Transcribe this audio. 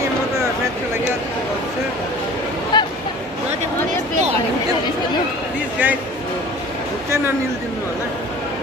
म त साथीको लागि अलिकति गर्छु। प्लिज गाइस, भुक्कै ननिलिदिनु होला।